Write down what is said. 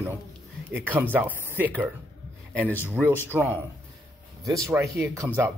It comes out thicker and it's real strong. This right here comes out